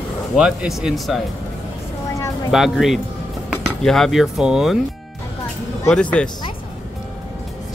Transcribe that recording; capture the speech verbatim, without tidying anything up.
What is inside? So I have my Bag raid. You have your phone. I've got What is this? Lysol.